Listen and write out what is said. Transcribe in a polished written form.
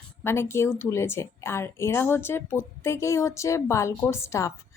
মানে কেউ তুলেছে। আর এরা হচ্ছে প্রত্যেকেই হচ্ছে বালকোর স্টাফ।